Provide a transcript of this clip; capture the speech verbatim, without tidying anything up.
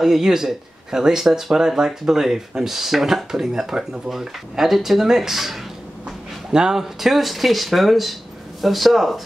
You use it. At least that's what I'd like to believe. I'm so not putting that part in the vlog. Add it to the mix. Now, two teaspoons of salt.